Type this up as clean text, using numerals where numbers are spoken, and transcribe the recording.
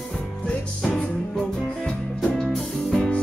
Big ships and boats.